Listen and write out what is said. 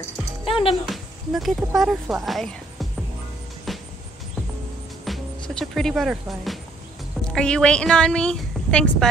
Found him. Look at the butterfly. Such a pretty butterfly. Are you waiting on me? Thanks, bud.